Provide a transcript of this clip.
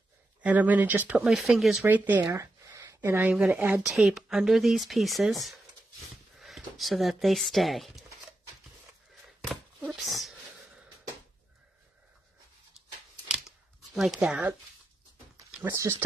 And I'm going to just put my fingers right there, and I am going to add tape under these pieces so that they stay. Oops. Like that. Let's just